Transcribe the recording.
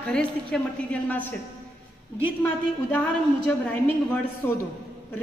ઘરે શીખ્યા મટીરિયલમાં છે. ગીતમાંથી ઉદાહરણ મુજબ રાઇમિંગ વર્ડ શોધો.